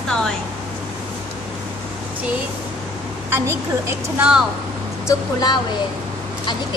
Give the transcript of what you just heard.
Mastoid ชี้ อันนี้คือ external jugular vein อันนี้คือ